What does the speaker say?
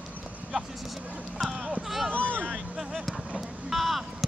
Ya, sí, sí, sí.